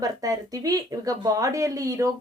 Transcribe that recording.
ಬರ್ತಾ ಇರ್ತೀವಿ. ಇವಾಗ ಬಾಡಿಯಲ್ಲಿ ಇರೋ.